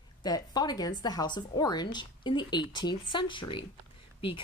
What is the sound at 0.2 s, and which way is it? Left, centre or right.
A woman's voice, centre.